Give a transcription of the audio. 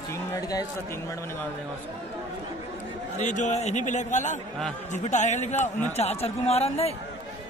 3 minute का है इसका, 3 मिनट में निकाल देगा उसको। अरे जो है इन्हीं ब्लैक वाला, हाँ। जिसपे टाइगर लिखा, उन्हें चार चार को मारा नहीं।